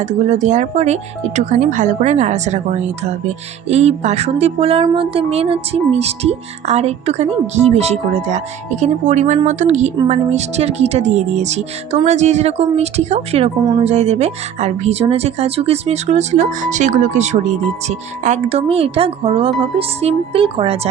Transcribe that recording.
ভাতগুলো দেওয়ার পরে একটুখানি ভালো করে নাড়াচাড়া করে নিতে হবে। এই বাসন্তী পোলাওর মধ্যে মেন হচ্ছে মিষ্টি আর একটুখানি ঘি বেশি করে দেওয়া। এখানে পরিমাণ মতন ঘি মানে মিষ্টি আর ঘিটা দিয়ে দিয়েছি। তোমরা যে যেরকম মিষ্টি খাও সেরকম অনুযায়ী দেবে। আর ভিজনে যে কাজু কিশমিশগুলো ছিল সেগুলোকে ছড়িয়ে দিচ্ছি। একদমই এটা ঘরোয়াভাবে সিম্পল করা যায়।